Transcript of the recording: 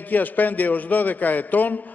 Ηλικίας 5 έως 12 ετών.